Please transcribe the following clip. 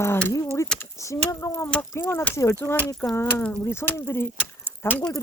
이 우리 10년 동안 막 빙어 낚시 열중하니까 우리 손님들이 단골들이.